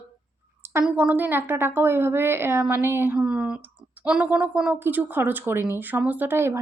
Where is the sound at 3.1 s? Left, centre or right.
Centre.